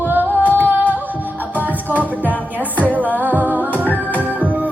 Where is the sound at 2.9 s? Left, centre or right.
Right.